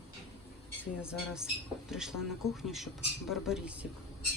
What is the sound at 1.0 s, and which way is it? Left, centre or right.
Speech, centre.